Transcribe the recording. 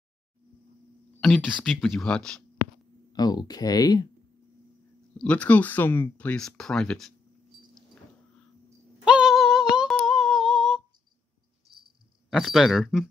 I need to speak with you, Hutch. Okay. Let's go someplace private. That's better.